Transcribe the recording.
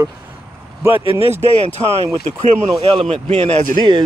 But in this day and time, with the criminal element being as it is,